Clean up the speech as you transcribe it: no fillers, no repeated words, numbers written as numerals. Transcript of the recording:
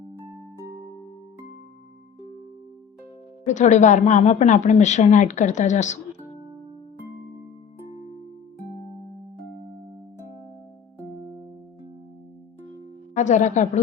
થોડી થોડી વારમાં આમાં પણ આપણે મિશ્રણ એડ કરતા જઈશું. આ જરાક આપણું.